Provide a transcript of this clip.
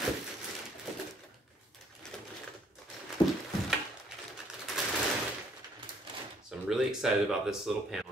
So I'm really excited about this little panel.